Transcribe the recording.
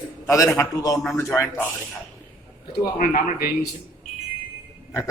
তাদের হাঁটু বা অন্যান্য জয়েন্ট তাড়াতাড়ি খারাপ হয়। তো আপনার নামটা ডেজিগনেশন?